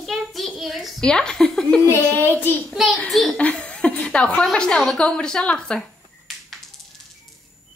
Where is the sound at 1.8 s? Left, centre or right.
Left.